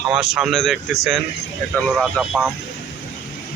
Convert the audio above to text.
আমার সামনে দেখতেছেন এটা হলো রাজা পাম্প।